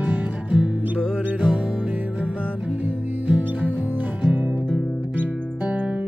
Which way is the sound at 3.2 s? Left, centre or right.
Right.